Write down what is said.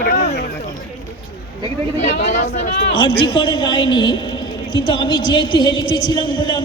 আরজি করে রায় নিয়ে, কিন্তু আমি যেহেতু হেলিতে ছিলাম বলে।